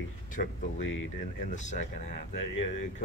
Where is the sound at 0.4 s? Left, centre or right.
Left.